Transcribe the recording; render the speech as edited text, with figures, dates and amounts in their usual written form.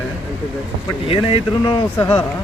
But ಏನೇ ಇದ್ರೂ ಸಹ.